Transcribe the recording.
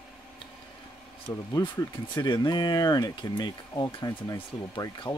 So the Bluefruit can sit in there and it can make all kinds of nice little bright colors.